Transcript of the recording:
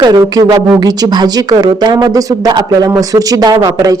करो किंवा भोगीची भाजी करो, त्यामध्ये सुद्धा आपल्याला मसूरची डाळ वापरायची.